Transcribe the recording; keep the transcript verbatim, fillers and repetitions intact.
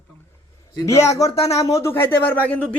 বিয়া করতা না, মধু খাইতে পারবা কিন্তু।